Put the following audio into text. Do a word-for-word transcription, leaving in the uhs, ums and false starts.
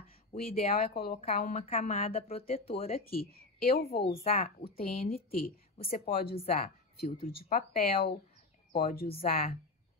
O ideal é colocar uma camada protetora aqui. Eu vou usar o T N T. Você pode usar filtro de papel, pode usar